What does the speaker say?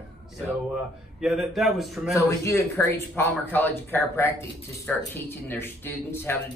So, yeah, that was tremendous. So would you encourage Palmer College of Chiropractic to start teaching their students how to